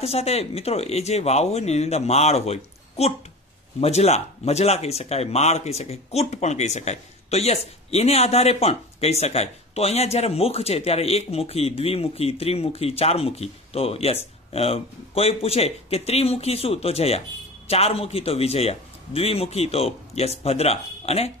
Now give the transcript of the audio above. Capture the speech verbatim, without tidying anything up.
સાથે મિત્રો, એ જે વાવ હોય ને એની અંદર માળ હોય, કૂટ, મજલા, મજલા કહી શકાય, માળ કહી શકાય, કૂટ પણ કહી શકાય. તો યસ, એને આધારે પણ કહી શકાય. તો અહીંયા જ્યારે મુખ છે ત્યારે એક મુખી, દ્વિમુખી, ત્રિમુખી, ચારમુખી. તો યસ, કોઈ પૂછે કે ત્રિમુખી શું? તો જયા. ચારમુખી તો વિજયા, દ્વિમુખી તો યસ ભદ્રા અને